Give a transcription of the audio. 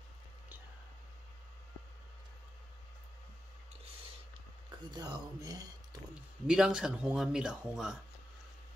그 다음에 또 밀양산 홍화입니다. 홍화.